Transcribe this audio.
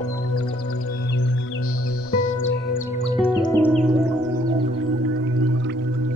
(no speech)